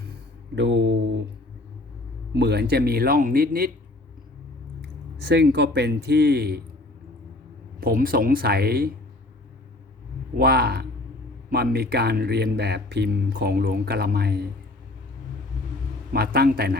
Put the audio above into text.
ดู เหมือนจะมีร่องนิดๆซึ่งก็เป็นที่ ผมสงสัย ว่า มันมีการเรียนแบบพิมพ์ของหลวงกะละไม มาตั้งแต่ไหน